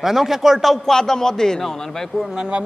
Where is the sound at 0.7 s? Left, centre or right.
Centre.